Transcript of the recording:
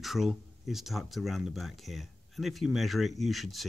Neutral is tucked around the back here, and if you measure it, you should see.